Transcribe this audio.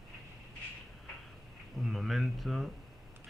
Un momento.